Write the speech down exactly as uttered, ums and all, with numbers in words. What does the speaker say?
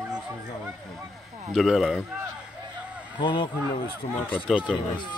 Nisam znao da Debela, ja? Pa onako ima već stomačić. Pa to, to, ne.